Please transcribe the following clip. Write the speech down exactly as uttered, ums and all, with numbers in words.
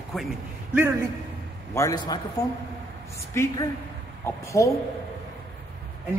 Equipment. Literally, wireless microphone, speaker, a pole, and